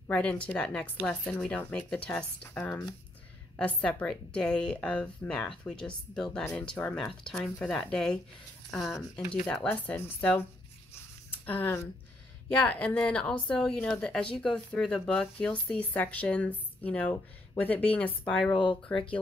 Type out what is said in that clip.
Right into that next lesson. We don't make the test a separate day of math. We just build that into our math time for that day and do that lesson. So, yeah, and then also, you know, as you go through the book, you'll see sections, you know, with it being a spiral curriculum.